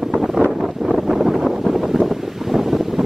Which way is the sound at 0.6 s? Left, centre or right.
Centre.